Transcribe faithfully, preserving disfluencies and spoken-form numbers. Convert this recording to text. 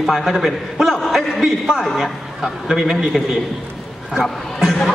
ไฟว์ ก็จะเป็นพวกเรา เอส บี ไฟว์ เนี่ย ครับ แล้วมีไหม บี เค ซี ครับ